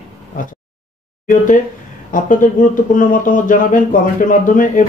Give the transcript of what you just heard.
আচ্ছা, ভিডিওতে আপনাদের গুরুত্বপূর্ণ মতামত জানাবেন কমেন্টের মাধ্যমে।